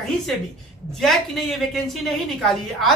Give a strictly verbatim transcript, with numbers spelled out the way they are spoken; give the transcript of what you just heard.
कहीं से भी जैक ने ये वैकेंसी नहीं निकाली है। आज।